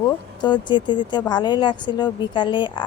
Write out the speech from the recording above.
তো যেতে যেতে ভালোই লাগছিল বিকালে।